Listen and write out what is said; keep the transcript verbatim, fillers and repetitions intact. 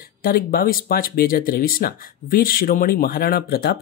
તારીખ બાવીસ પાંચ બે હજાર ત્રેવીસના વીર શિરોમણી મહારાણા પ્રતાપ.